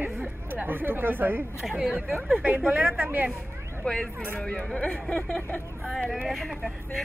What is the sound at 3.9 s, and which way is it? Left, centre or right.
Speech, centre.